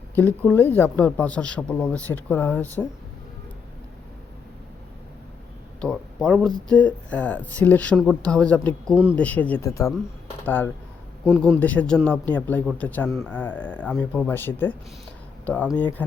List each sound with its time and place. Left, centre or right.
0.2 s speech: centre
5.8 s speech: centre